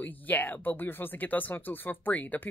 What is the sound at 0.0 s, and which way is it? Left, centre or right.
Speech, left.